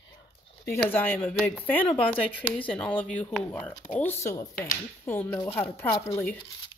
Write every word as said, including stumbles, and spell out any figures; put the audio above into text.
Because I am a big fan of bonsai trees, and all of you who are also a fan will know how to properly